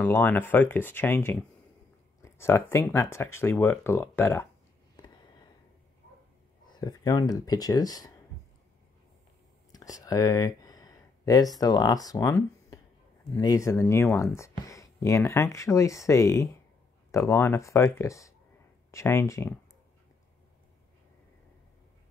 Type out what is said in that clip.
The line of focus changing. So I think that's actually worked a lot better. So if you go into the pictures, so there's the last one, and these are the new ones. You can actually see the line of focus changing.